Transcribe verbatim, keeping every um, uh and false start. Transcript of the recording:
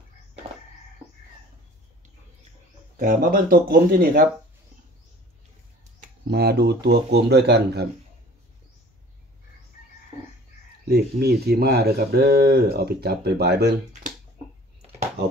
กลับมาเบิ่งตัวกลมที่นี่ครับ มาดูตัวกลมด้วยกันครับ เลขมีที่มาเด้อครับเด้อเอาไปจับไปบายเบิ่ง เอา